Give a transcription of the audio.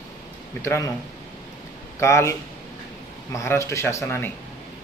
मित्रांनो, काल महाराष्ट्र शासनाने